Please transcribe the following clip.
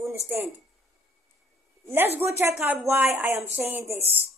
Understand? Let's go check out why I am saying this.